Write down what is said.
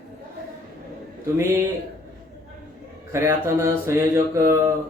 तुम्ही खऱ्या अर्थानं संयोजक.